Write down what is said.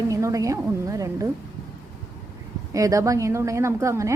ഭംഗിയെന്നുണ്ടെങ്കിൽ 1 2 ഏതാ ഭംഗിയെന്നുണ്ടെങ്കിൽ നമുക്ക് അങ്ങനെ.